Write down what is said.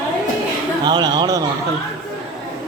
அவனை தான்.